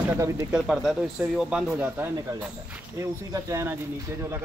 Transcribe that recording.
का कभी दिक्कत पड़ता है तो इससे भी वो बंद हो जाता है, निकल जाता है। ये उसी का चैन है जी, नीचे जो लगा।